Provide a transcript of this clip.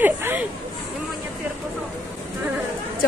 Ini monyet sirkus.